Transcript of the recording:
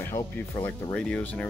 Help you for like the radios and everything.